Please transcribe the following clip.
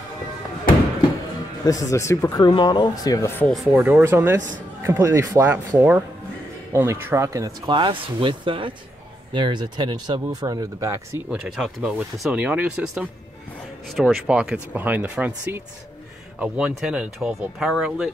This is a SuperCrew model, so you have the full four doors on this. Completely flat floor. Only truck in its class with that. There is a 10-inch subwoofer under the back seat, which I talked about with the Sony audio system. Storage pockets behind the front seats. A 110 and a 12-volt power outlet.